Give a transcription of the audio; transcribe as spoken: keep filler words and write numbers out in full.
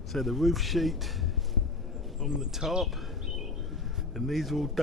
So the roof sheet on the top, and these are all